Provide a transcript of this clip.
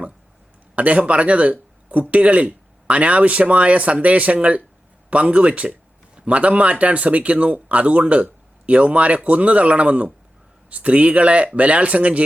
അദ്ദേഹം പറഞ്ഞത്, കുട്ടികളിൽ അനാവശ്യമായ സന്ദേശങ്ങൾ പങ്കുവച്ച് മതം മാറ്റാൻ ശ്രമിക്കുന്നു, അതുകൊണ്ട് യവന്മാരെ കൊന്നു തള്ളണമെന്നും സ്ത്രീകളെ ബലാത്സംഗം.